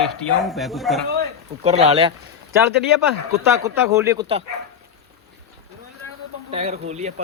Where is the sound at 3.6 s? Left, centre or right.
Centre.